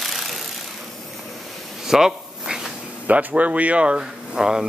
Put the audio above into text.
So that's where we are on